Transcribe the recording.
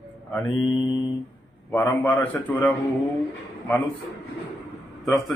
आणि वारंवार अशा चोऱ्या होऊ होऊ माणूस त्रस्त.